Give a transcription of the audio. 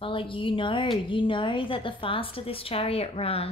Well, you know that the faster this chariot runs,